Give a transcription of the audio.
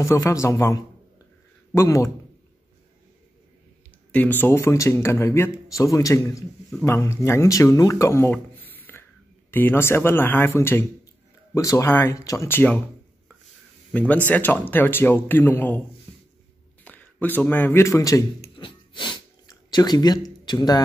Phương pháp dòng vòng. Bước 1. Tìm số phương trình cần phải viết. Số phương trình bằng nhánh trừ nút cộng 1 thì nó sẽ vẫn là hai phương trình. Bước số 2, chọn chiều. Mình vẫn sẽ chọn theo chiều kim đồng hồ. Bước số 3, viết phương trình. Trước khi viết, chúng ta